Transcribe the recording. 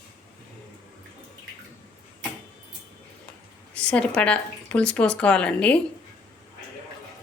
సరిపడా పులుసు పోసుకోవాలండి.